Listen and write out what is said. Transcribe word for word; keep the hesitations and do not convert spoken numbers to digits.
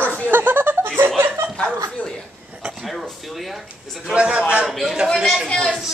Pyrophiliac. He's a what? Pyrophiliac. A pyrophiliac? Is that Could I have that pyromaniac? The word that Taylor definition, please?